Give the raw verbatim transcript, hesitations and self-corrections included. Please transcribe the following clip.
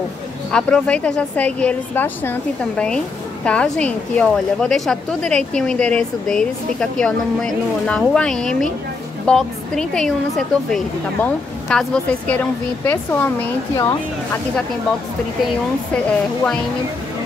Aproveita, já segue eles bastante também, tá, gente? Olha, vou deixar tudo direitinho o endereço deles. Fica aqui, ó, no, no, na Rua M, box trinta e um, no setor verde, tá bom? Caso vocês queiram vir pessoalmente, ó, aqui já tem box trinta e um, é, Rua M,